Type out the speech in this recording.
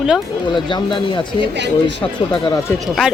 ওগুলো জামদানি আছে, ওই 700 টাকার আছে, 600। আর।